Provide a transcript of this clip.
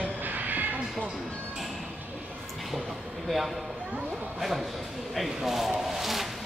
いくよ。はい、はい、行こう。